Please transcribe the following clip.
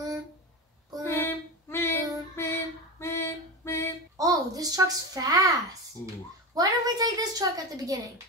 Oh, this truck's fast. Ooh. Why didn't we take this truck at the beginning?